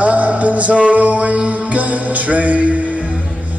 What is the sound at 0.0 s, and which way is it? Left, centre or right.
Music, right.